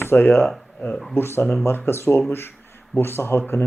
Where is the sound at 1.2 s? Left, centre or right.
Left.